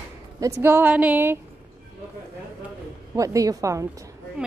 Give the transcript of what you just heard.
Let's go, honey. What do you found?